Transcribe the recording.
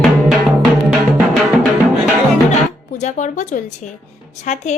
বন্ধুরা, পূজা পর্ব চলছে, সাথে।